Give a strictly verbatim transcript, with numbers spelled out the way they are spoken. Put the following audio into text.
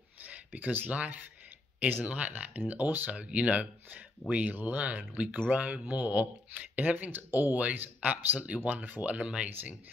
Because life isn't like that. And also, you know, we learn, we grow more. If everything's always absolutely wonderful and amazing,